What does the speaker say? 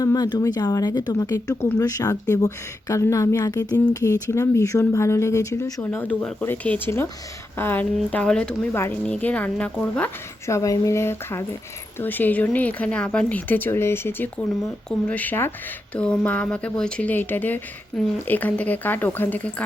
মা তুমি যাওয়ার আগে তোমাকে একটু কুমড়োর শাক দেবো, কারণ আমি আগের দিন খেয়েছিলাম, ভীষণ ভালো লেগেছিলো, সোনাও দুবার করে খেয়েছিল। আর তাহলে তুমি বাড়ি নিয়ে গিয়ে রান্না করবা, সবাই মিলে খাবে। তো সেই জন্যই এখানে আবার নিতে চলে এসেছি কুমড়োর শাক। তো মা আমাকে বলছিল এটা দিয়ে এখান থেকে কাট, ওখান থেকে কাট।